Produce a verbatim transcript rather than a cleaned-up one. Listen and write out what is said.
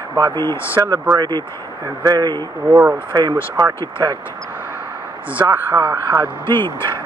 By the celebrated and very world famous architect Zaha Hadid.